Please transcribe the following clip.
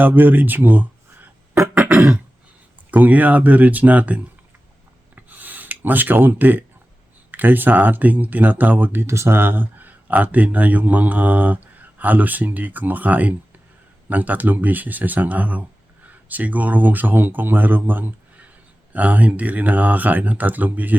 Average mo, kung i-average natin, mas kaunti kaysa ating tinatawag dito sa atin na yung mga halos hindi kumakain ng tatlong beses sa isang araw. Siguro kung sa Hong Kong mayroon mang hindi rin nakakakain ng tatlong beses.